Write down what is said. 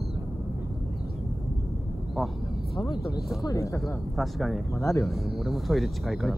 あ、寒いとめっちゃトイレ行きたくなる。確かに。まあなるよね。俺もトイレ近いから。